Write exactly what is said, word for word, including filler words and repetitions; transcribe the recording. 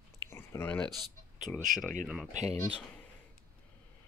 But I mean, that's sort of the shit I get in my pans.